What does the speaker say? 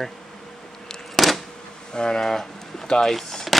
And dice.